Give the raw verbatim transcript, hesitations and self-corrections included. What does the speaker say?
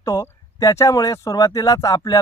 तो त्याच्यामुळे सुरुवातीलाच आपल्याला.